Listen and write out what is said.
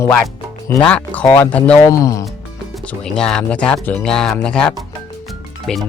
หวัดนครพนม สวยงามนะครับ สวยงามนะครับ เป็น